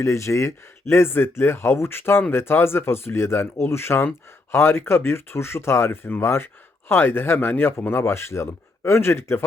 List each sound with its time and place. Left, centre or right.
0.0 s speech: left